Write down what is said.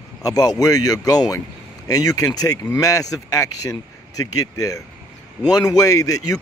about where you're going, and you can take massive action to get there. One way that you